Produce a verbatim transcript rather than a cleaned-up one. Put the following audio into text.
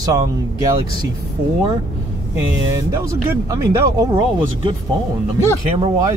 Samsung Galaxy four, and that was a good, I mean, that overall was a good phone. I mean, Yeah. camera-wise,